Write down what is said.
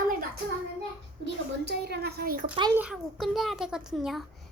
알람을 맞춰놨는데 우리가 먼저 일어나서 이거 빨리 하고 끝내야 되거든요.